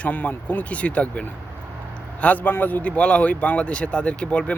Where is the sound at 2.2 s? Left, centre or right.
Left.